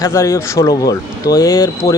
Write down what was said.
1000 UF 16 volt. তো এর